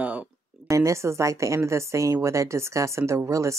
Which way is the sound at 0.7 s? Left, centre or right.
Right.